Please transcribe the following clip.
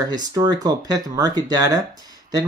Historical Pyth market data. Then